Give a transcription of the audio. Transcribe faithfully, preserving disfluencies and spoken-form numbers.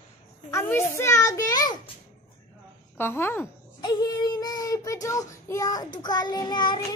हम इससे आगे। कहाँ? ये ना, यहीं पे जो यहाँ दुकान लेने आ रहे।